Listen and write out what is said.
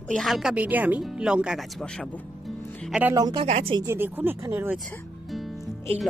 ওই হালকা বেডে আমি লঙ্কা গাছ বসাবো। একটা লঙ্কা গাছ এই যে দেখুন এখানে রয়েছে, এই।